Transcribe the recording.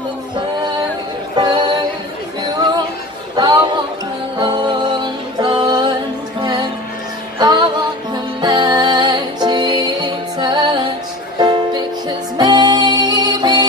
With her perfume. I want her long blonde hair. I want her magic touch. Because maybe.